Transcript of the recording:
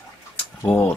뭐.